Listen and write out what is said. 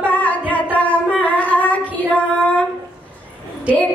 बाध्यतामा आखिर।